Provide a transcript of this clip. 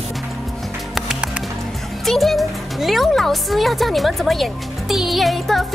今天刘老师要教你们怎么演 Theater。